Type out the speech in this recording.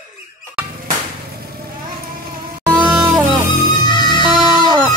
(no speech)